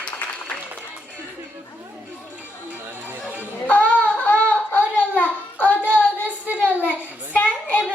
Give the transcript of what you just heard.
O, o, oralı, o da o da sıralı. Sen ebe.